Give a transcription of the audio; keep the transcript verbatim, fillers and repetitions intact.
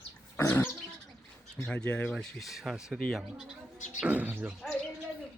આજે આવ્યા છીએ સાસરિયામાં. જો.